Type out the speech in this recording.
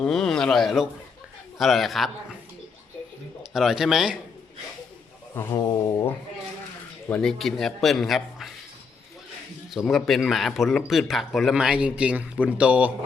อร่อยอะลูก อร่อยอะครับ อร่อยใช่ไหมโอ้โห วันนี้กินแอปเปิลครับ สมกับเป็นหมาผลพืชผักผลไม้จริง ๆ บุญโต